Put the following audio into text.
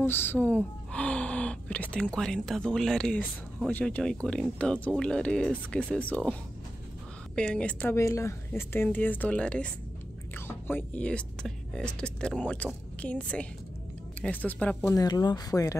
Hermoso. Oh, pero está en 40 dólares. Ay, ay, ay, 40 dólares. ¿Qué es eso? Vean esta vela. Está en 10 dólares. Ay, y esto está hermoso. 15. Esto es para ponerlo afuera.